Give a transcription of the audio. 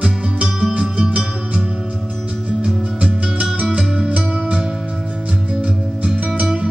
(no speech)